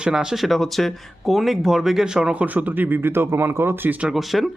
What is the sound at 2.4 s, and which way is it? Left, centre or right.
Speech, right.